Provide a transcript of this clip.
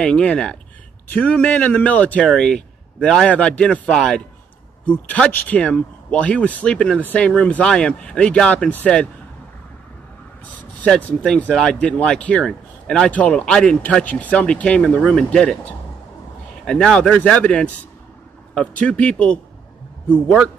In at. Two men in the military that I have identified who touched him while he was sleeping in the same room as I am, and he got up and said some things that I didn't like hearing. And I told him, I didn't touch you. Somebody came in the room and did it. And now there's evidence of two people who work.